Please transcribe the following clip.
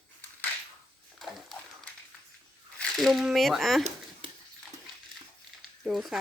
นมเม็ดอะ ดูค่ะ